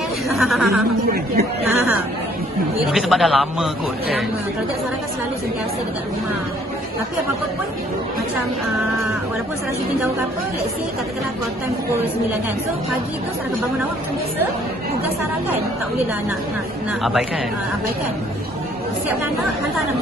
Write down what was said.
Ha. Mungkin sebab dah lama kot kan. Lama. Kalau tak, Sarah kan selalu sentiasa dekat rumah. Tapi apa-apa pun macam walaupun Sarah shooting jauh ke apa, let's say katakanlah call time pukul 9 kan. So pagi tu Sarah akan bangun awal macam biasa. Tugas Sarah kan, tak boleh lah nak Abaikan. Abaikan. Siapkan anak, hantar anak.